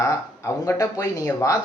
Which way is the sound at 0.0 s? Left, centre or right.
Left.